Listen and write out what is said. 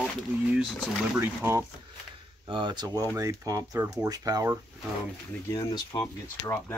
That we use, it's a Liberty pump. It's a well-made pump, third horsepower. And again, this pump gets dropped down.